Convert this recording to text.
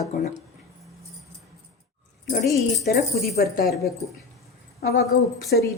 ಹಾಕೋಣ. ನೋಡಿ, ಈ ಥರ ಕುದಿ ಬರ್ತಾ ಇರಬೇಕು. ಆವಾಗ ಉಪ್ಪು ಸರಿ.